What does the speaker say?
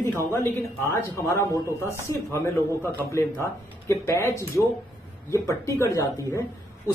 दिखाऊंगा, लेकिन आज हमारा मोटो था, सिर्फ हमें लोगों का कंप्लेन था कि पैच जो ये पट्टी कट जाती है।